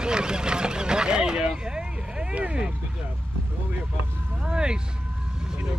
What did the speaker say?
There you go. Hey, hey. Good job. Come over here, Pops. Nice. You know,